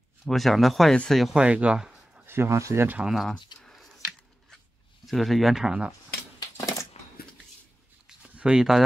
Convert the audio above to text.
我想着换一次也换一个续航时间长的啊，这个是原厂的，所以大家。